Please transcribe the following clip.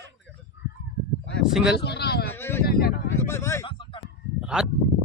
Single.